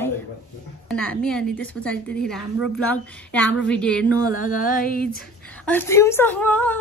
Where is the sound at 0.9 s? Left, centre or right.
Centre.